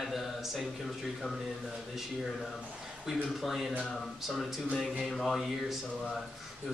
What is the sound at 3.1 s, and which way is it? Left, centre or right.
Speech, centre.